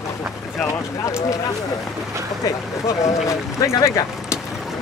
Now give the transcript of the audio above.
Ciao. Grazie, grazie. Ok, forza. Venga, venga.